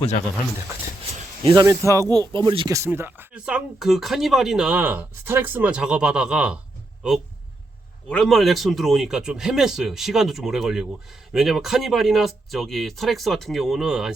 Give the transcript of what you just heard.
작업하면 될 것 같아요. 인사멘트하고 마무리 짓겠습니다. 그 카니발이나 스타렉스만 작업하다가 오랜만에 렉손 들어오니까 좀 헤맸어요. 시간도 좀 오래 걸리고. 왜냐면 카니발이나 저기 스타렉스 같은 경우는 한